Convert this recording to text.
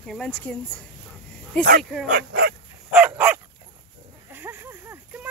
Here, Munchkins. Hey, sweet girl. Come on.